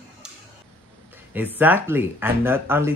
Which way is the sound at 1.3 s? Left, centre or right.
Centre.